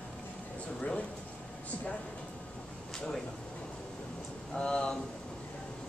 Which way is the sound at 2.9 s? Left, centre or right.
Centre.